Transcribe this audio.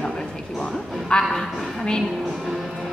Not going to take you on. I mean,